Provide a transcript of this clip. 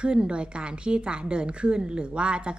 ขึ้นโดยการที่จะเดินขึ้นหรือว่าจะ